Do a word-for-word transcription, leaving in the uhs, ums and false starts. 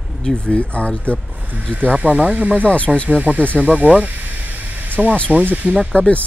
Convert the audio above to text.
De ver a área de terraplanagem, mas as ações que vem acontecendo agora são ações aqui na cabeceira.